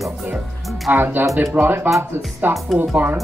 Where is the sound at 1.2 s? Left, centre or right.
Right.